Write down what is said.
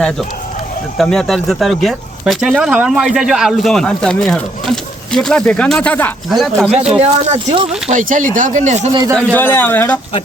જો તમે અત્યારે જતા રહો ઘેર. પૈસા લેવા તો હવારમાં આવી જાજો આલુ તમને. અને તમે હેડો. અને એટલા ભેગા ના થતા. અલા, તમે તો લેવાના જ છે હો ભાઈ. પૈસા લીધા કે નેસો નહીં. તમે જો લે હવે હેડો.